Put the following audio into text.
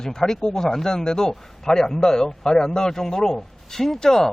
지금 다리 꼬고서 앉았는데도 발이 안 닿아요. 발이 안 닿을 정도로 진짜.